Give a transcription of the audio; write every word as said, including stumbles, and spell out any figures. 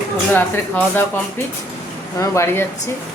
আমাদের রাতের খাওয়া দাওয়া কমপ্লিট, আমরা বাড়ি যাচ্ছি।